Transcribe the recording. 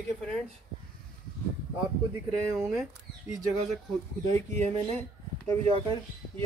देखिए फ्रेंड्स, आपको दिख रहे होंगे, इस जगह से खुदाई की है मैंने, तभी जाकर ये।